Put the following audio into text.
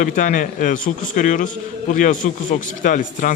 Bir tane sulcus görüyoruz. Bu da sulcus occipitalis.